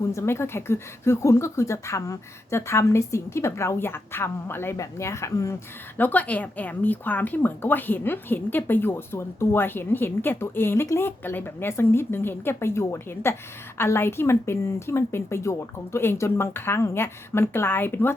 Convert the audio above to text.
คุณจะไม่ค่อยแคร์คือคุณก็คือจะทำในสิ่งที่แบบเราอยากทำอะไรแบบเนี้ยค่ะแล้วก็แอบมีความที่เหมือนกับว่าเห็นแก่ประโยชน์ส่วนตัวเห็นแก่ตัวเองเล็ก ๆ อะไรแบบเนี้ยสักนิดหนึ่งเห็นแก่ประโยชน์เห็นแต่อะไรที่มันเป็นประโยชน์ของตัวเองจนบางครั้งอย่างเงี้ยมันกลายเป็นว่า